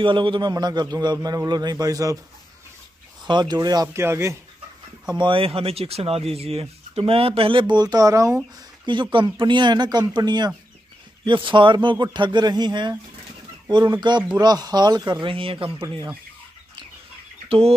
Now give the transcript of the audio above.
वालों को तो मैं मना कर दूंगा। मैंने बोला नहीं भाई साहब, हाथ जोड़े आपके आगे, हमें चिक्स ना दीजिए। तो मैं पहले बोलता आ रहा हूँ कि जो कंपनियां हैं ना, कंपनियां ये फार्मर को ठग रही हैं और उनका बुरा हाल कर रही हैं कंपनियां। तो।